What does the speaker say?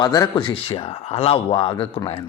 అదరకు శిష్య, అలా వాగకు నాయన.